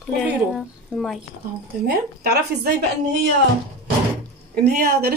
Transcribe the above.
كله يروح. المية. اهو تمام. تعرفي إزاي بقى ان هي.